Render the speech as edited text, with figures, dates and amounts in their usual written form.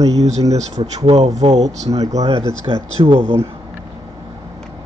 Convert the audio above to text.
Using this for 12 volts, and I'm glad it's got two of them.